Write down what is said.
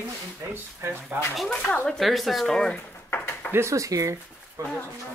They passed by. We must not looked at this There's the star. This was here.